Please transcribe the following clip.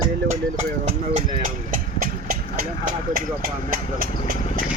వెళ్ళి వాళ్ళు వెళ్ళిపోయారు, ఉన్న వాళ్ళు ఏముంది. అదేం తలా కొద్ది గొప్ప మేకలు.